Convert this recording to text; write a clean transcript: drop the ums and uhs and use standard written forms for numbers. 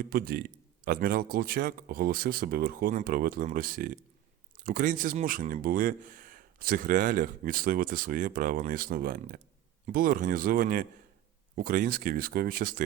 Подій. Адмірал Колчак оголосив себе верховним правителем Росії. Українці змушені були в цих реаліях відстоювати своє право на існування. Були організовані українські військові частини.